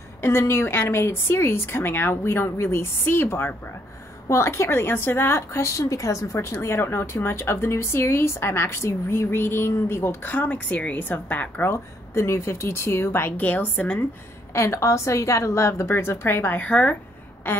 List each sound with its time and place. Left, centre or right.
0.2 s speech: left
14.5 s a woman's voice: left
17.4 s a sound: left